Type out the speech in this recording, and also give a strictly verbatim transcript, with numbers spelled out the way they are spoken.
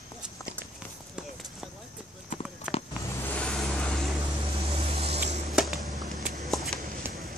I liked it, but, but it felt.